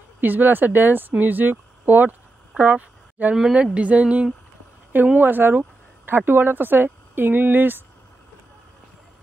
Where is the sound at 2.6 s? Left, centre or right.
Right.